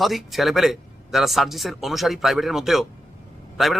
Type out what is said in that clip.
শতাধিক ছেলেপেলে যারা সার্জিসের অনুসারী প্রাইভেটের মধ্যেও, প্রাইভেটের।